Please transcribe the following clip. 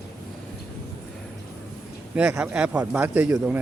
เนี่ยครับ Airport Bus จะอยู่ตรงนั้น